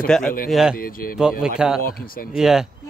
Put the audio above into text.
It's a brilliant idea, Jamie. But we can't. Like a walking centre. Yeah.